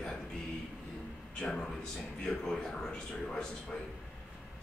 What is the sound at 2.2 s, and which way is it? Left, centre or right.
Speech, centre.